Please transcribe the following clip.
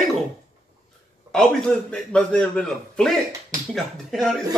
Single. Obie must have been a Flint. Goddamn, it's